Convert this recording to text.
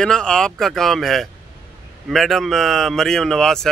ना आपका काम है मैडम मरियम नवाज।